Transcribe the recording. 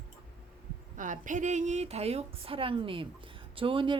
페랭이 다육사랑님, 좋은 일.